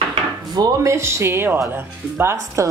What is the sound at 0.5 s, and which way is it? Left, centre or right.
Speech, right.